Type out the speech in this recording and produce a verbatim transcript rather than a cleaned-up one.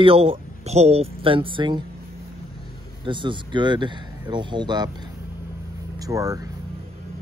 Steel pole fencing. This is good. It'll hold up to our